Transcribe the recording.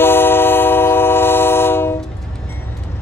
(no speech)